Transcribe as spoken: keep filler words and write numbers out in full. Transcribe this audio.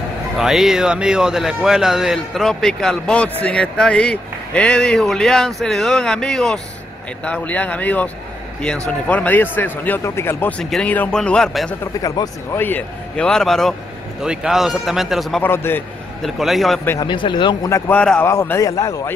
Ahí, amigos de la escuela del Tropical Boxing, está ahí Eddie Julián Celedón, amigos. Ahí está Julián, amigos. Y en su uniforme dice Sonido Tropical Boxing. ¿Quieren ir a un buen lugar? Váyanse a Tropical Boxing. Oye, qué bárbaro. Está ubicado exactamente en los semáforos de, del colegio Benjamín Celedón, una cuadra abajo, media lago. Ahí.